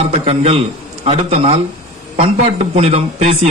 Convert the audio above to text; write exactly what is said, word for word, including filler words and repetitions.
பார்த்த கண்கள் அடுத்த நாள் பண்பாட்டு புனிதம் பேசிய.